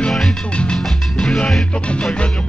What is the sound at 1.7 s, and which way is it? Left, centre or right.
Music, centre.